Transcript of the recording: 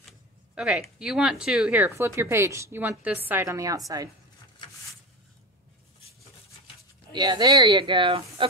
Okay, you want to, here, flip your page. You want this side on the outside. Yeah, there you go.